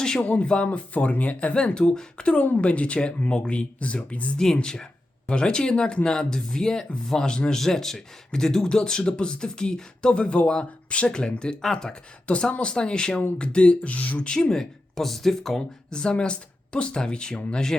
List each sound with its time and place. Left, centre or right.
0.2 s speech: left
1.5 s speech: centre; by 4.4 s left
4.6 s speech: centre
7.6 s speech: centre
12.5 s speech: left
14.2 s speech: left; by 15.5 s centre
15.5 s speech: centre